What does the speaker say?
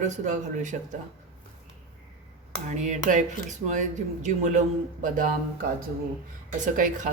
सुद्धा घालू शकता. आणि ड्रायफ्रूट्समुळे जी मुलं बदाम, काजू असं काही खात.